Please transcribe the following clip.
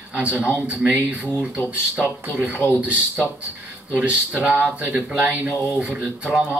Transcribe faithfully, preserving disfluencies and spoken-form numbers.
Aan zijn hand meevoert op stap door de grote stad, door de straten, de pleinen over, de tram.